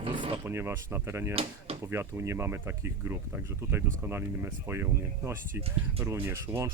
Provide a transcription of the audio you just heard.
Województwa, ponieważ na terenie powiatu nie mamy takich grup. Także tutaj doskonalimy swoje umiejętności, również łącznie.